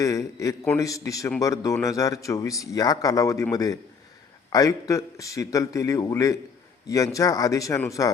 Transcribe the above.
ते 19 डिसेंबर 2024 या कालावधीमध्ये आयुक्त शीतल तेली उगले यांच्या आदेशानुसार.